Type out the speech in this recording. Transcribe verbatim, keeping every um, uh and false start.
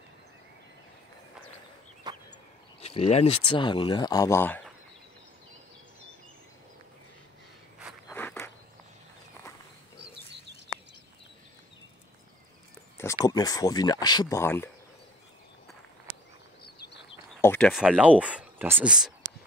Ich will ja nichts sagen, ne? Aber das kommt mir vor wie eine Aschebahn. Auch der Verlauf, das ist...